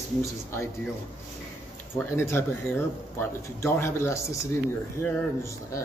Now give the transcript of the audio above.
Mousse is ideal for any type of hair, but if you don't have elasticity in your hair and you're just like,